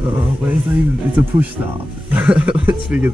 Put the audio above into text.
Oh, where's that even? It's a push start. Let's figure.